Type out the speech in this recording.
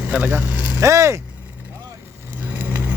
Talaga. Hey!